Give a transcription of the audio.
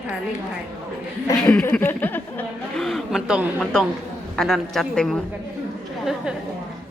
ถ่ายรีบถ่าย มันต้องอันนั้นจัดเต็ม